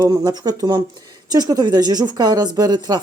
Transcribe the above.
Na przykład tu mam, ciężko to widać, jeżówka, raspberry,